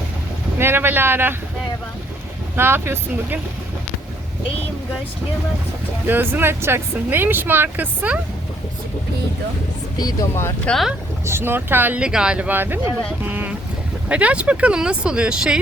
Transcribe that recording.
Merhaba Lara. Merhaba. Ne yapıyorsun bugün? İyiyim, gözlüğümü açacağım. Gözünü açacaksın. Neymiş markası? Speedo. Speedo marka. Şnorkelli galiba, değil mi bu? Evet. Hadi aç bakalım nasıl oluyor. Şey.